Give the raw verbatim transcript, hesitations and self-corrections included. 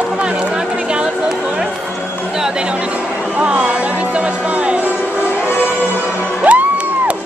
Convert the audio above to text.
Come on, he's not gonna gallop full force? No, they don't anymore. Oh, that'd be so much fun. Woo!